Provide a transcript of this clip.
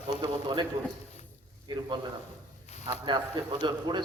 বলতে বলতে অনেক বলছি, এরকম বললেন আপনি। আপনি আজকে ফজর পড়ে।